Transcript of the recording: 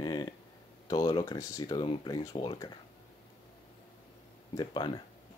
Todo lo que necesito de un Planeswalker. De pana.